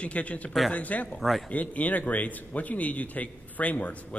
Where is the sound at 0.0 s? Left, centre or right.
Left.